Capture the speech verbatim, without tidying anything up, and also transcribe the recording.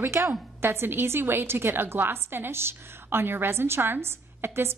Here we go. That's an easy way to get a gloss finish on your resin charms. At this